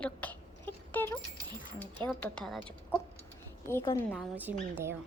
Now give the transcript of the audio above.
이렇게 색대로 되어 있습니다. 이것도 닫아줬고 이건 나머지인데요.